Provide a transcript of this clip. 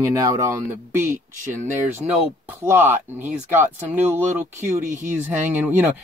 Out on the beach, and there's no plot, and he's got some new little cutie he's hanging, you know.